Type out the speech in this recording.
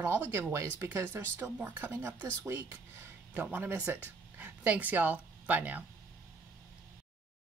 All the giveaways because there's still more coming up this week. Don't want to miss it. Thanks, y'all. Bye now.